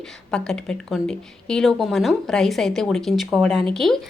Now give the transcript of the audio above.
పక్కన పెట్టుకోండి. ఈలోపు మనం రైస్ అయితే ఉడికించుకోవడానికి.